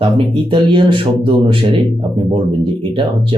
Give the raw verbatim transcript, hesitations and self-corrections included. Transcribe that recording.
তা আপনি ইতালিয়ান শব্দ অনুসারে আপনি বলবেন যে এটা হচ্ছে।